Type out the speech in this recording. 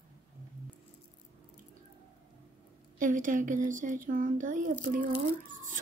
Evet arkadaşlar, şu anda yapılıyor.